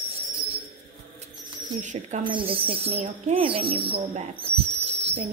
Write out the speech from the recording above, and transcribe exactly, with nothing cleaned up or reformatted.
You should come and visit me, okay, when you go back. When